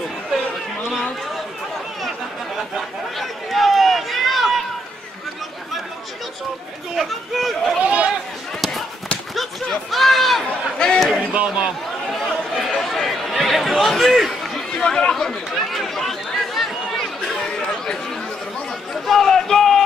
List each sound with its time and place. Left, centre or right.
2.0 s a sound: centre
7.0 s speech: centre
7.8 s chatter: right
8.5 s basketball bounce: centre
9.3 s a sound: centre
10.4 s speech: centre
11.3 s speech: right
12.5 s chatter: centre
14.8 s chatter: centre
19.0 s a sound: centre